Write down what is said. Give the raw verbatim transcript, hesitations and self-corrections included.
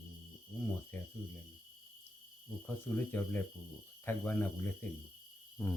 ဥမောဆေသူလေဥခဆုလေကြောဘလေပူထက်ဝနာဘူးလေစင်။ อืม။